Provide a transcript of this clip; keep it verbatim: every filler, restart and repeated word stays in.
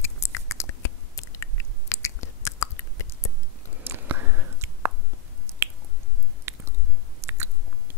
Just a little bit.